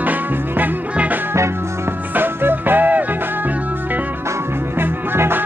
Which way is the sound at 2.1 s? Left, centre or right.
Right.